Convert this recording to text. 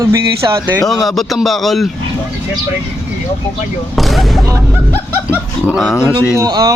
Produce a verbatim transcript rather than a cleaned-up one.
Bigay sa atin. Oo nga, ba't tambakol? Siyempre, iho po kayo. Ang angas eh. Ano mo ang